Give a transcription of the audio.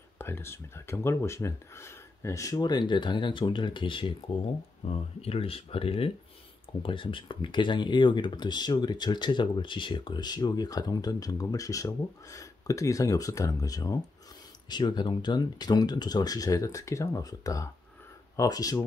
파일됐습니다. 경과를 보시면 10월에 이제 당해장치 운전을 개시했고 1월 28일 08시 30분 계장이 A호기로부터 C호기의 절체 작업을 지시했고요. C호기 가동 전 점검을 실시하고 그때 이상이 없었다는 거죠. C호기 가동 전 기동 전 조작을 실시하여도 특기사항은 없었다. 9시 15분.